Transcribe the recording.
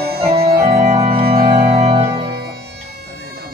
(no speech)